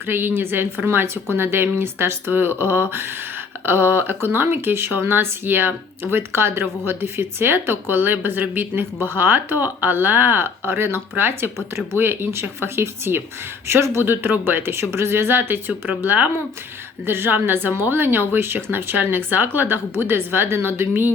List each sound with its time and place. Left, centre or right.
0.1 s speech: right